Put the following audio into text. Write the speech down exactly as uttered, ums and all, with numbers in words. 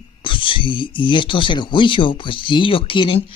Pues sí, y esto es el juicio, pues si ellos quieren.